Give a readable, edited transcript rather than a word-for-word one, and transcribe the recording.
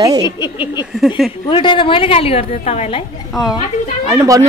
है। उल्टा त मैले गाली गर्थेँ तपाईँलाई। होइन, भन्नु।